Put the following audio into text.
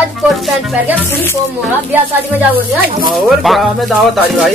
आज coat pant पहन के फुल फॉर्म हो रहा, ब्याह शादी में जाओगे आज? और क्या, हमें दावत आ रही भाई।